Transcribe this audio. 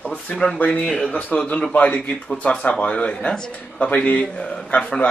अब सिमरन बहिनी, जस्तो जुन रूपमा अहिले गीतको चर्चा भयो होइन, तपाईँले काठमाडौँ।